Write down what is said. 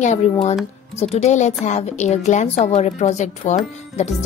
Everyone. So today let's have a glance over a project work that is